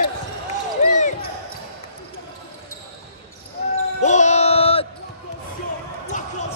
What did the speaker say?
Board!